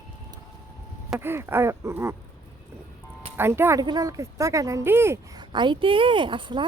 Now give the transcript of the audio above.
అంటే అడిగిన వాళ్ళకి ఇస్తా కానండి. అయితే అసలు.